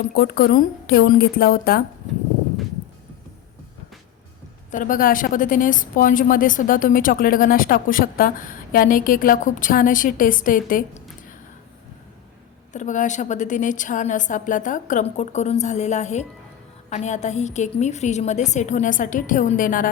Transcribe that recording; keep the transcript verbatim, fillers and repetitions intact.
Coat करून ठेवून घेतला होता. तर बघा, अशा पद्धतीने स्पॉन्जमध्ये सुद्धा तुम्ही चॉकलेट गनाश टाकू शकता, याने केकला खूप छान अशी टेस्ट येते. तर बघा, अशा पद्धतीने छान असा आपला आता क्रमकोट करून झालेला आहे आणि आता ही केक मी फ्रीजमध्ये सेट होण्यासाठी ठेवून देणार आहे.